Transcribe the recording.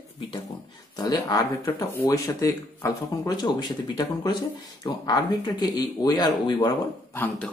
Beta কোণ। তাহলে আর ভেক্টরটা ও এর সাথে আলফা কোণ করেছে, ওবির সাথে বিটা কোণ করেছে, এবং আর ভেক্টরকে এই ও আর ওবি বরাবর ভাঙতে হবে।